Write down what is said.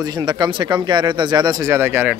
Position था, कम से कम क्या रेट था, ज़्यादा से ज़्यादा क्या रेट?